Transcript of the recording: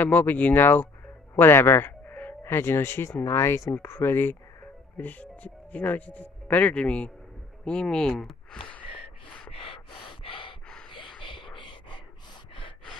Moment, you know. Whatever. And you know, she's nice and pretty. Just, you know, she's just better to me. What do you mean?